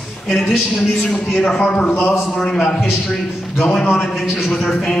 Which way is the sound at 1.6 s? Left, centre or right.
Left.